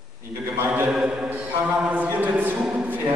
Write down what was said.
Liebe Gemeinde, paralysierte Zugpferde.